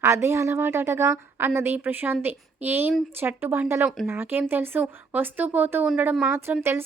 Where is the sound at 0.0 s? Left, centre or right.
Right.